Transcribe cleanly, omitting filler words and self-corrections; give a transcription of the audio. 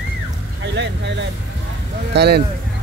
Thailand, Thailand. Thailand.